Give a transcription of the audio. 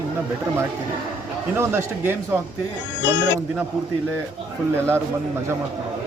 ಇನ್ನೂ ಬೆಟರ್ ಮಾಡ್ತೀವಿ. ಇನ್ನೂ ಒಂದಷ್ಟು ಗೇಮ್ಸು ಹಾಕ್ತೀವಿ. ಬಂದರೆ ಒಂದು ದಿನ ಪೂರ್ತಿ ಇಲ್ಲೇ ಫುಲ್ ಎಲ್ಲರೂ ಬಂದು ಮಜಾ ಮಾಡ್ಕೊಂಡು ಹೋಗ್ಬೋದು.